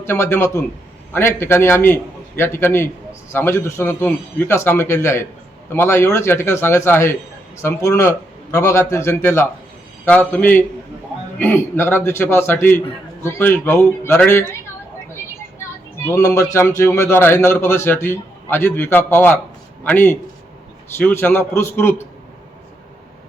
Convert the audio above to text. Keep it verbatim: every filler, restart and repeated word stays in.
च्या माध्यमातून अनेक ठिकाणी आम्ही या ठिकाणी सामाजिक दृष्टिकोनातून विकास कामं केलेली आहेत. तर मला एवढंच या ठिकाणी सांगायचं आहे संपूर्ण प्रभागातील जनतेला का तुम्ही नगराध्यक्षपदासाठी रुपेश भाऊ दराडे, दोन नंबरचे आमचे उमेदवार आहे नगरपरिषदेसाठी अजित भिका पवार आणि शिवसेना पुरस्कृत.